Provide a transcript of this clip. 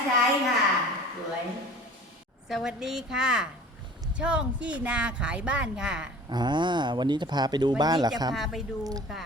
ใช้ค่ะ สวย สวัสดีค่ะ ช่องที่นาขายบ้านค่ะ วันนี้จะพาไปดูบ้านเหรอครับ วันนี้จะพาไปดูค่ะ